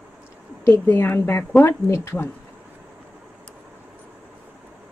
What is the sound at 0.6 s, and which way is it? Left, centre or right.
A woman's voice, left.